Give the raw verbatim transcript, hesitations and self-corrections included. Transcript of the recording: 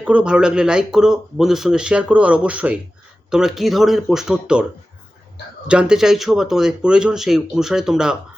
করো, ভালো লাগলে লাইক করো, বন্ধুর সঙ্গে শেয়ার করো, আর অবশ্যই তোমরা কী ধরনের প্রশ্ন উত্তর জানতে চাইছো বা তোমাদের প্রয়োজন সেই অনুসারে তোমরা।